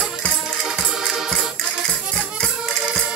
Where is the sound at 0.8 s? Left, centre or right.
Centre.